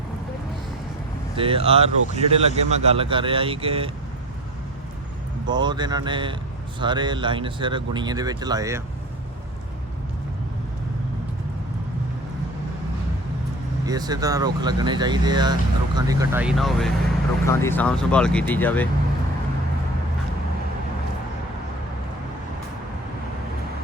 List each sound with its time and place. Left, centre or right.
1.4 s speech: centre
5.5 s speech: centre
13.8 s speech: centre